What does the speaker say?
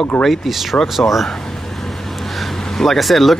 How great these trucks are. Like I said, look